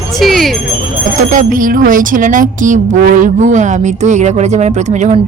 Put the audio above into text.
এতটা ভিড় হয়েছিল না কি বলবো, আমি তো এগুলা করেছে মানে প্রথমে যখন।